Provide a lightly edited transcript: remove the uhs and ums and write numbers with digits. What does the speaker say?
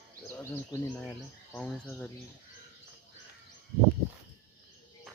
तर अजून कोणी नाही आलं, 5:45 झाली.